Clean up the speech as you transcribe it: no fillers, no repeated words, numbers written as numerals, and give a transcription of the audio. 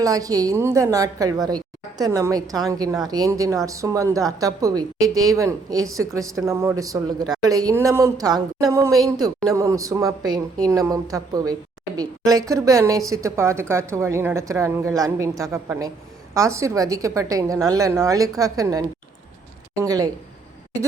ஆகிய இந்த நாட்கள் வரை கர்த்தர் நம்மை தாங்கினார், ஏந்தினார், சுமந்தார், தப்புவித்தார். தேவன் இயேசு கிறிஸ்து நம்மோடு சொல்லுகிறார், உங்களை இன்னமும் தாங்கு, இன்னமும் ஏந்து, இன்னமும் சுமப்பேன், இன்னமும் தப்புவேன். உங்களை கிருபை நேசித்து பாதுகாத்து வழி நடத்துகிற எங்கள் அன்பின் தகப்பனே, ஆசீர்வதிக்கப்பட்ட இந்த நல்ல நாளுக்காக நன்றி. எங்களை இது.